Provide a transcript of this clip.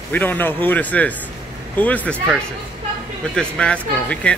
We don't know who this is. Who is this person with this mask on? We can't.